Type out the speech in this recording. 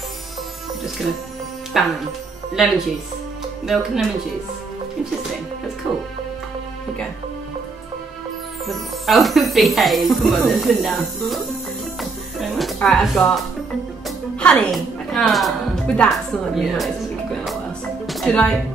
I'm just going to bam. Lemon juice. Milk and lemon juice. Interesting. That's cool. Here you go. Oh, behave. Come on, that's enough. All right, I've got honey. With that, still not really nice. It could be a lot worse. Should I?